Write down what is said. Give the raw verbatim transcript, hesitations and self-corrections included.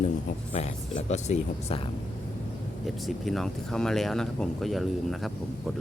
หนึ่งหกแปด แล้วก็ สี่หกสาม FC พี่น้องที่เข้ามาแล้วนะครับผมก็อย่าลืมนะครับผมกด